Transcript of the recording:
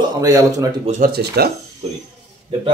আমরা এই আলোচনাটি বোঝার চেষ্টা করি।